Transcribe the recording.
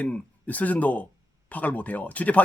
수준도 파악을 못해요. 주제 파악.